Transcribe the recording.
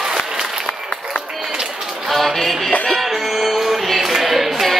어린이날 우리들.